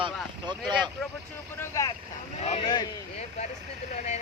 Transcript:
మీరే కృప చూపును గాక. ఏ పరిస్థితిలోనైనా.